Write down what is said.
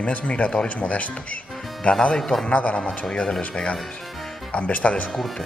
Moviments migratoris modestos, d'anada i tornada la majoria de les vegades, amb estades curtes.